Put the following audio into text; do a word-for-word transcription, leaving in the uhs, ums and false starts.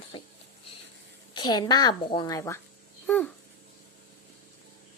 แคนบ้าบอไงวะฮึ